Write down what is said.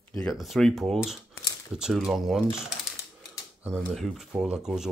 You get the three poles, the two long ones, and then the hooped pole that goes